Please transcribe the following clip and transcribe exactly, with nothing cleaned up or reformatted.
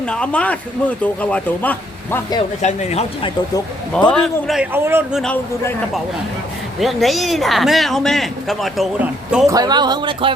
นะเอามามือโตกะว่าโตมามาแก้วในใจในเฮาสิให้โตจก บ่ โตนี้คงได้เอารถเงินเฮาอยู่ในกระเป๋าน่ะ เรื่องนี้นี่นะ เอาแม่เอาแม่กะว่าโตนั่นโต คอยเว้าเฮิงบ่ได้คอย